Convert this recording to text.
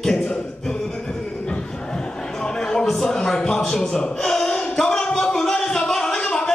Can't touch this. No, man, all of a sudden, right, Pop shows up. Coming up, look at my